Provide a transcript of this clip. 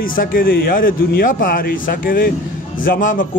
سکے دے، یارے دنیا پہ ہاری سکے دے، زمام۔